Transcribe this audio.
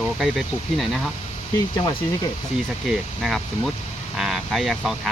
ก็จะไปปลูกที่ไหนนะครับ ที่จังหวัดศรีสะเกษครับ ศรีสะเกษนะครับ สมมุติใครอยากสอบถาม